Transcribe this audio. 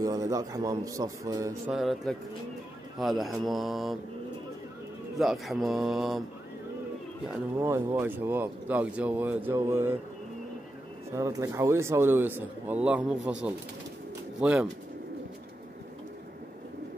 ويانا، ذاك حمام بصفة، صارت لك هذا حمام، ذاك حمام، يعني هواي هواي شباب، ذاك جوا جوا، صارت لك حويصه ولويصه، والله مو فصل ضيم.